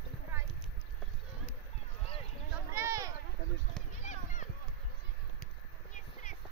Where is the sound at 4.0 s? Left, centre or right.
Left.